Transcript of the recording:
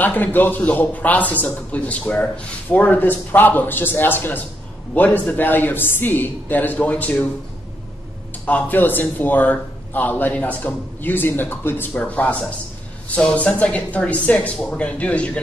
Not going to go through the whole process of completing the square. For this problem, it's just asking us what is the value of c that is going to fill us in for letting us come using the complete the square process. So since I get 36, what we're going to do is you're going